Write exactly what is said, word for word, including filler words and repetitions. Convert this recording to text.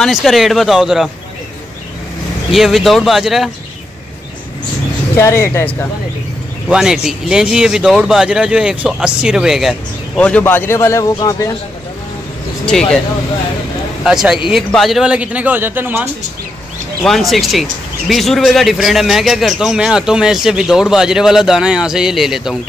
इसका रेट बताओ ज़रा। ये विदाउट बाजरा है, क्या रेट है इसका? One eighty. लें जी, ये विदाउट बाजरा जो है एक सौ अस्सी रुपये का है। और जो बाजरे वाला है वो कहाँ पे है? ठीक है। अच्छा, एक बाजरे वाला कितने का हो जाता है नुमान? One sixty. बीस रुपये का डिफरेंट है। मैं क्या करता हूँ, मैं आता हूँ, मैं इससे विदाउट बाजरे वाला दाना यहाँ से ये ले लेता हूँ।